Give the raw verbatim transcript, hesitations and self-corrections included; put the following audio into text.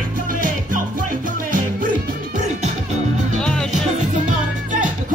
Break a leg, go break a leg. Break, break. Oh, 'Cause it's a modern day.